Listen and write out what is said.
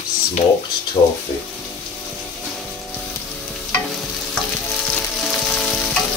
Smoked tofu.